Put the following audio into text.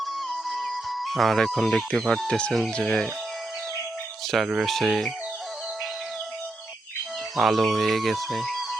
আর এখন দেখতে পারতেছেন যে চারপাশে আলো হয়ে গেছে।